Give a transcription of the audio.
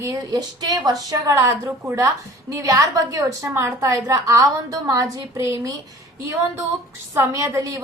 ಎಷ್ಟೇ ವರ್ಷಗಳಾದ್ರೂ ಕೂಡ ನೀವ್ ಯಾರ ಬಗ್ಗೆ ಯೋಚನೆ ಮಾಡ್ತಾ ಇದ್ರ, ಆ ಒಂದು ಮಾಜಿ ಪ್ರೇಮಿ ಈ ಒಂದು ಸಮಯದಲ್ಲಿ.